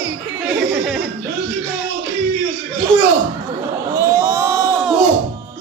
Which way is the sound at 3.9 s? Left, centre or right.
Centre.